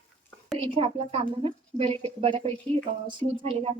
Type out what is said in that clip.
तर इथे आपला कांदा ना बऱ्यापैकी स्मूथ झालेला आहे.